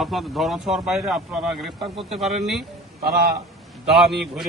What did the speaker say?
আপনাদের ধরাছোঁয়ার বাইরে, আপনারা গ্রেফতার করতে পারেননি। তারা দা নিয়ে ঘুরে।